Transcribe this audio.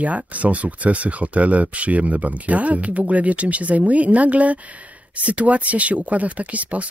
Jak. Są sukcesy, hotele, przyjemne bankiety. Tak, i w ogóle wie, czym się zajmuje. I nagle sytuacja się układa w taki sposób,